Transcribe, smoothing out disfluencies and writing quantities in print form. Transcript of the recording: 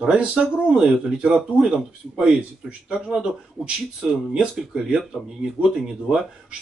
Разница огромная, это литературе, там, допустим, поэзии. Точно так же надо учиться несколько лет, там, не год и не два,